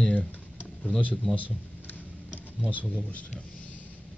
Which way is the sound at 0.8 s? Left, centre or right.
Left.